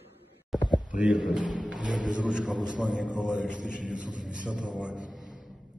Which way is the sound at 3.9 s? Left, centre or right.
Right.